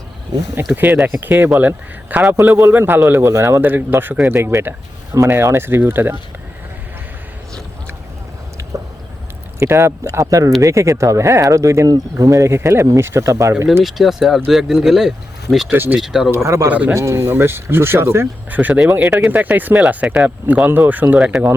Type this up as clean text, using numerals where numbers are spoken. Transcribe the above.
একটু খেয়ে দেখেন, খেয়ে বলেন, খারাপ হলেও বলবেন, ভালো হলে বলবেন, আমাদের দর্শকরা দেখবে এটা, মানে অনেস্ট রিভিউটা দেন। এটা আপনার রেখে খেতে হবে, হ্যাঁ, আরো 2 দিন রুমে রেখে খেলে মিষ্টটা বাড়বে। এমনি মিষ্টি আছে, আর দুই একদিন গেলে মিষ্টিটা আরো আরো বাড়বে। বেশ সুস্বাদু। সুস্বাদু। এবং এটার কিন্তু একটা স্মেল আছে, একটা গন্ধ, সুন্দর একটা গন্ধ।